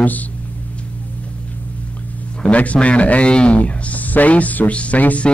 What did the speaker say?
The next man, A. Sace or Sacy.